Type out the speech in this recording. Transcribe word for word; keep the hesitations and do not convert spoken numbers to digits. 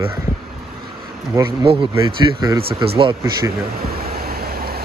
Мож-, могут найти, как говорится, козла отпущения.